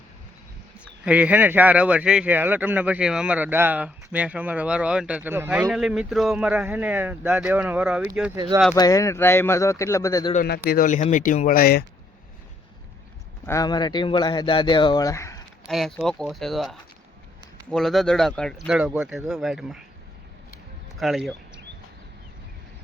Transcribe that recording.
હજી છે ને 4 ઓવર છે. હાલો, તમને પછી અમારો દા મેચ અમારો વારો આવે ને ત્યારે તમને. ફાઇનલી મિત્રો, અમારા હે ને દા દેવાનો વારો આવી ગયો છે. જો આ ભાઈ હે ને ટ્રાયમાં તો કેટલા બધા દડો નાખી દીધો ઓલી હમી ટીમ વાળાએ. આ અમારા ટીમ વાળા છે દા દેવા વાળા. અહીંયા શોકો છે. તો આ બોલો તો દડા કાઢ, દડો ગોતે તો વાઈટમાં કાળિયો.